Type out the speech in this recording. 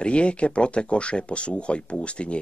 Rijeke protekoše po suhoj pustinji.